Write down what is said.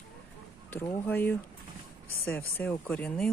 Трогаю, все укорінило.